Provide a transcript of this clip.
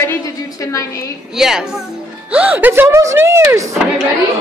Ready to do 10, 9, 8? Yes. It's almost New Year's! Are you ready?